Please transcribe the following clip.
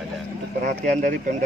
Untuk perhatian dari Pemda.